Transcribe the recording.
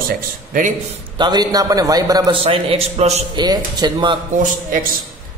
X. Ready? તો આવી રીતના આપણને વાય બરાબર sine x plus એ છેદમાં કોસ એક્સ.